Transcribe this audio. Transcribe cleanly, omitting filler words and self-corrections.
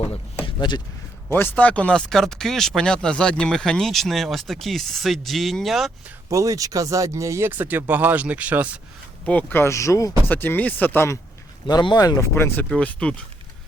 Значить, ось так у нас карткиш, понятно, задні механічні, ось такі сидіння. Поличка задня є, кстати, багажник зараз покажу. Кстати, місце там нормально, в принципі, ось тут.